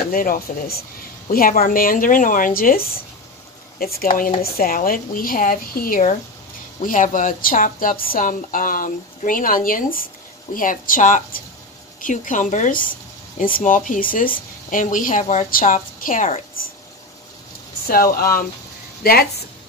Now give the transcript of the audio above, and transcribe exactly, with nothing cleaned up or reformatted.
Lid off of this. We have our mandarin oranges that's going in the salad. We have here, we have uh, chopped up some um, green onions. We have chopped cucumbers in small pieces, and we have our chopped carrots. So um, that's